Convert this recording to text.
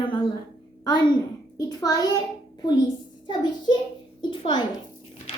Aramalı. Anne, itfaiye, polis. Tabii ki itfaiye.